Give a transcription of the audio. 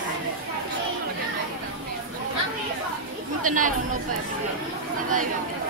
Mutta näin on nopeampi. Ja vähemmän.